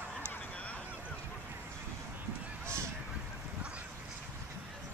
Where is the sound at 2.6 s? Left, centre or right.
Right.